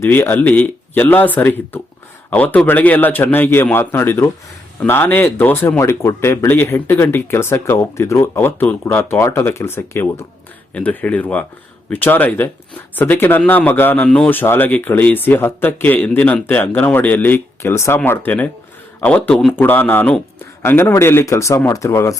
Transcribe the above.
ಅಲ್ಲಿ ಎಲ್ಲ ಸರಿ ಇತ್ತು. ಅವತ್ತು ಬೆಳಗ್ಗೆ ಎಲ್ಲ ಚೆನ್ನಾಗಿ ಮಾತನಾಡಿದ್ರು. ನಾನೇ ದೋಸೆ ಮಾಡಿಕೊಟ್ಟೆ. ಬೆಳಿಗ್ಗೆ 8 ಗಂಟೆಗೆ ಕೆಲಸಕ್ಕೆ ಹೋಗ್ತಿದ್ರು. ಅವತ್ತು ಕೂಡ ತೋಟದ ಕೆಲಸಕ್ಕೆ ಹೋದ್ರು ಎಂದು ಹೇಳಿರುವ ವಿಚಾರ ಇದೆ. ಸದ್ಯಕ್ಕೆ ನನ್ನ ಮಗನನ್ನು ಶಾಲೆಗೆ ಕಳುಹಿಸಿ 10ಕ್ಕೆ ಎಂದಿನಂತೆ ಅಂಗನವಾಡಿಯಲ್ಲಿ ಕೆಲಸ ಮಾಡ್ತೇನೆ. ಅವತ್ತು ಕೂಡ ನಾನು ಅಂಗನವಾಡಿಯಲ್ಲಿ ಕೆಲಸ ಮಾಡ್ತಿರುವಾಗ.